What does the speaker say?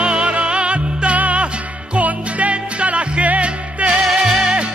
Aranda, contenta la gente.